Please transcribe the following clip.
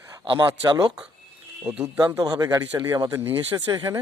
আমার চালক ও দুর্দান্তভাবে গাড়ি চালিয়ে আমাদের নিয়ে এসেছে এখানে।